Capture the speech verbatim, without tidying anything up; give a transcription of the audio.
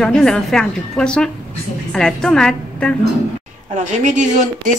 Aujourd'hui, nous allons faire du poisson à la tomate. Alors j'ai mis des, des.